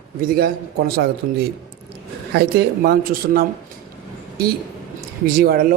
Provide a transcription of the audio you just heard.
విధిగా కొనసాగుతుంది. అయితే మనం చూస్తున్నాం ఈ విజయవాడలో.